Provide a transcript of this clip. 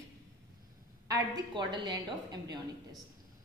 At the caudal end of embryonic disc.